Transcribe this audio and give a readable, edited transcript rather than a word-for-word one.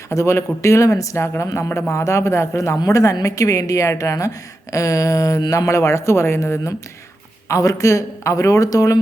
അതുപോലെ കുട്ടികൾ മനസ്സിലാക്കണം, നമ്മുടെ മാതാപിതാക്കൾ നമ്മുടെ നന്മയ്ക്ക് വേണ്ടിയായിട്ടാണ് നമ്മളെ വഴക്ക് പറയുന്നതെന്നും അവർക്ക് അവരോടത്തോളം.